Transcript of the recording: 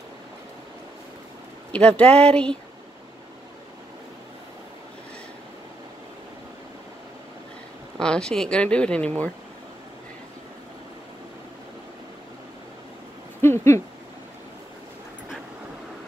You love Daddy? Oh, she ain't gonna do it anymore.